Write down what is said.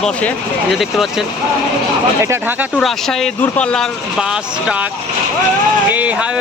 বসে, যে দেখতে পাচ্ছেন এটা ঢাকা টু রাজশাহী দূরপাল্লার বাস, ট্রাক এই হাইওয়ে।